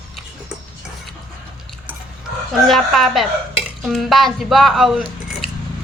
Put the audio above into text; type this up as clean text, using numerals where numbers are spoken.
น้ำยาปลาแบบบ้านที่ว่าเอา